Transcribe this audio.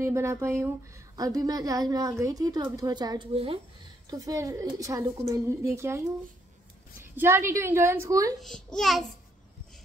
नहीं बना पाई हूँ। अभी मैं चार्ज बना गई थी तो अभी थोड़ा चार्ज हुए है, तो फिर शालू को मैं लेके आई हूँ। Isha, did you enjoy in school? Yes.